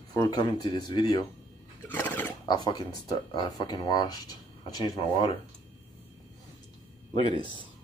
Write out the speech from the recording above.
Before coming to this video, I fucking washed. I changed my water. Look at this.